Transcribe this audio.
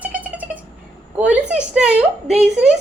കൊലുസ് ഇഷ്ടായോ? ഡെയ്സിനെ?